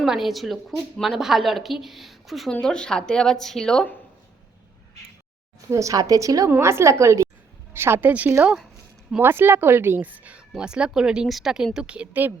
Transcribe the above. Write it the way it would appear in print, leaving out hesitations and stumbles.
বানিয়েছিল, খুব মানে ভালো আর কি, খুব সুন্দর। সাথে আবার ছিল, সাথে ছিল মশলা কোল্ড ড্রিঙ্কস, সাথে ছিল মশলা কোল্ড ড্রিঙ্কস। মশলা কোল্ড ড্রিঙ্কসটা কিন্তু খেতে।